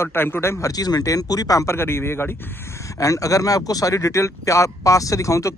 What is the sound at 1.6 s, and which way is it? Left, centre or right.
Speech, left.